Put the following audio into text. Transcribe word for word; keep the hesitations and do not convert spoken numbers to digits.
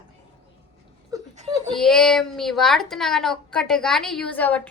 ఏమి వాడుతున్నా కానీ ఒక్కటి కానీ యూజ్ అవ్వట్లేదు.